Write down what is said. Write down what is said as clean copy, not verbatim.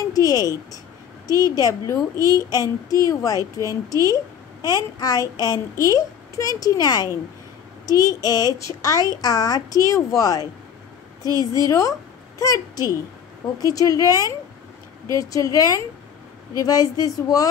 28, TWENTY 20, NINE 29, THIRTY 30 30. Okay children, dear children, revise this word.